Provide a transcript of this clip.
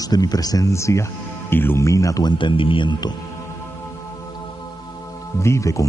De mi presencia ilumina tu entendimiento. Vive con